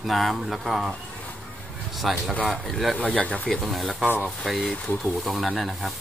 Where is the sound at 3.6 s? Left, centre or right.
Centre.